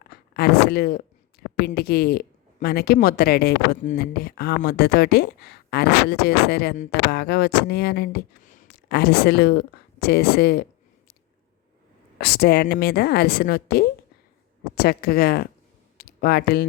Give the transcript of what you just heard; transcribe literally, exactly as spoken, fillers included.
అరిసెలు పిండికి మనకి ముద్ద రెడీ అయిపోతుందండి. ఆ ముద్దతోటి అరిసెలు చేశారు, ఎంత బాగా వచ్చినాయోనండి. అరిసెలు చేసే స్టాండ్ మీద అరిసె నొక్కి చక్కగా వాటిని.